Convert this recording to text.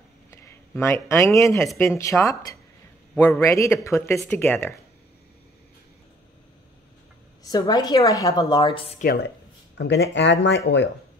My onion has been chopped. We're ready to put this together. So right here I have a large skillet. I'm going to add my oil.